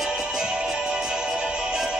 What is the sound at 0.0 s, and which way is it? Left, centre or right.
Music, centre.